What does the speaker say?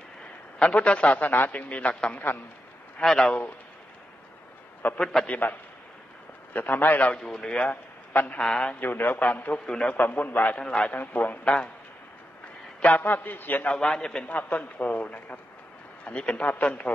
ท่านพุทธศาสนาจึงมีหลักสำคัญให้เรา ประพฤติปฏิบัติ จะทำให้เราอยู่เหนือปัญหาอยู่เหนือความทุกข์อยู่เหนือความวุ่นวายทั้งหลายทั้งปวงได้ จากภาพที่เขียนเอาไว้เนี่ยเป็นภาพต้นโพนะครับ อันนี้เป็นภาพต้นโพ